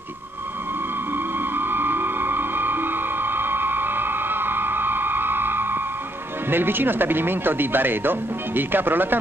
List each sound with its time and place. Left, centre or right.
1.1 s music: right
6.5 s speech: right